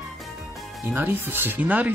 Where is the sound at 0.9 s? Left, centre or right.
Right.